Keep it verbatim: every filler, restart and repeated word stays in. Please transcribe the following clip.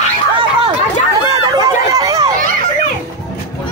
Dali, dali, dali, dali.